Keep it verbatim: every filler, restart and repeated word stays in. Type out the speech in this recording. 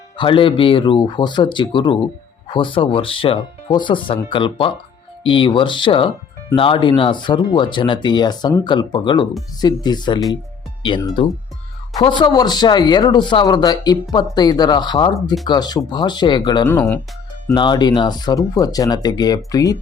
ಹಳೆ ಬೇರು ಹೊಸ ಚಿಗುರು, ಹೊಸ ವರ್ಷ ಹೊಸ ಸಂಕಲ್ಪ. ಈ ವರ್ಷ ನಾಡಿನ ಸರ್ವ ಜನತೆಯ ಸಂಕಲ್ಪಗಳು ಸಿದ್ಧಿಸಲಿ ಎಂದು ಹೊಸ ವರ್ಷ ಎರಡು ಸಾವಿರದ ಇಪ್ಪತ್ತೈದರ ಹಾರ್ದಿಕ ಶುಭಾಶಯಗಳನ್ನು ನಾಡಿನ ಸರ್ವ ಜನತೆಗೆ ಪ್ರೀತಿ.